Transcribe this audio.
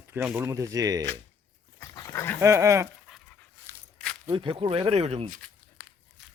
그냥 놀면 되지. 에. 너 백호를 왜 그래 요즘?